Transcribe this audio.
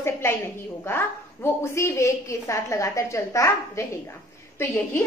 Apply नहीं होगा, वो उसी वेग के साथ लगातार चलता रहेगा। तो यही।